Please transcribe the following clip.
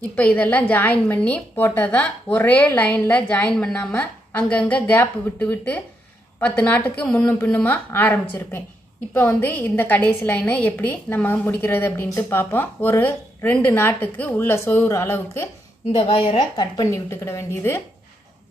இப்போ இதெல்லாம் ஜாயின் பண்ணி போட்டால் தான் ஒரே லைனில் ஜாயின் பண்ணாமல் அங்கங்கே கேப் விட்டு விட்டு 10 நாட்டுக்கு முன்னும் பின்னுமா ஆரம்பிச்சிருப்பேன். இப்போ வந்து இந்த கடைசி லைனை எப்படி நம்ம முடிக்கிறது அப்படின்ட்டு பார்ப்போம். ஒரு 2 நாட்டுக்கு உள்ள சோறு அளவுக்கு இந்த வயரை கட் பண்ணி விட்டுக்கிட வேண்டியது.